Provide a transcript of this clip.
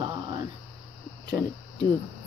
On. I'm trying to do a